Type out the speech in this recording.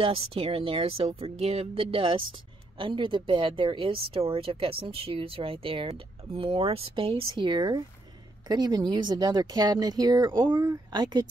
Dust here and there, so forgive the dust. Under the bed there is storage. I've got some shoes right there. More space here. Could even use another cabinet here, or I could